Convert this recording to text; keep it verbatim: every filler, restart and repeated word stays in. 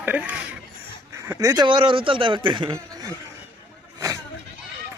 नीचे वर वर उचलताय फक्त.